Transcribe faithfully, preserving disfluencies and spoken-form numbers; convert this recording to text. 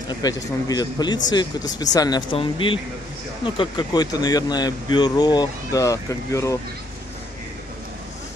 Опять автомобиль от полиции, какой-то специальный автомобиль. Ну, как какое-то, наверное, бюро, да, как бюро.